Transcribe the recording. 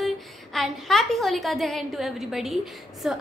And happy Holika Dahan to everybody. So